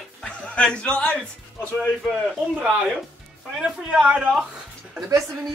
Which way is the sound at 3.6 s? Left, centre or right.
Right.